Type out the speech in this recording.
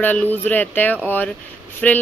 Loose रहता है और फ्रिल।